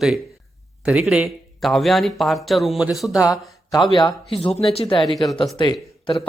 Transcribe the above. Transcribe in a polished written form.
तर इकडे काव्या आणि पार्थच्या रूममध्ये सुद्धा काव्या ही झोपण्याची तयारी करत असते. तर.